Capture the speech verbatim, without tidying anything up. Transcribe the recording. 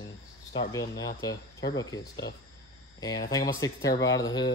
And start building out the turbo kit stuff. And I think I'm gonna stick the turbo out of the hood.